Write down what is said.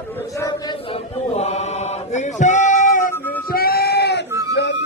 Nishad, Nishad.